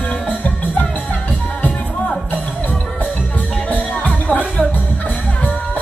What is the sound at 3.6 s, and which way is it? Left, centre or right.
Music, left.